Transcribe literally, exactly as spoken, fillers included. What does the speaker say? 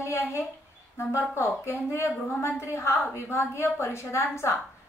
आहे. नंबर क, केंद्रीय गृहमंत्री हा विभागीय परिषदांचा.